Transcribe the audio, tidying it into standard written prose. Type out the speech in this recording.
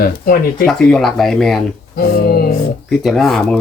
งวดนี้ติ จักสิอยู่หลักใดแมน พิจารณามึง